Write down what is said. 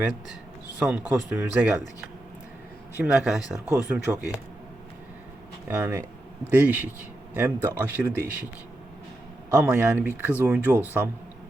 Evet, son kostümümüze geldik. Şimdi arkadaşlar, kostüm çok iyi. Yani değişik. Hem de aşırı değişik. Ama yani bir kız oyuncu olsam.